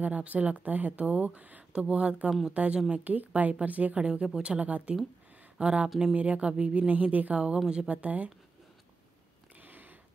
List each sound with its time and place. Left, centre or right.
0.0 s a woman's voice: right
7.3 s speech: centre
7.9 s speech: right
9.6 s a sound: right